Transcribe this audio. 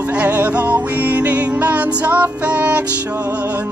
Ever winning man's affection.